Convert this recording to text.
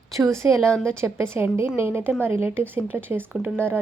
చూసి ఎలా ఉందో చెప్పేసేయండి. నేనైతే మా రిలేటివ్స్ ఇంట్లో చేసుకుంటున్నారు.